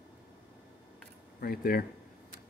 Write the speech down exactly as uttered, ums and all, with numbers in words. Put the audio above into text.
Right there.